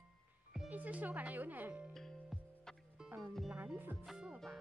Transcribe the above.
一只是我感觉有点，蓝紫色吧。